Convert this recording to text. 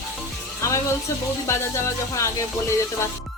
আমায় বলছে বৌদি বাজার যাওয়া যখন আগে বলে যেতে পারত।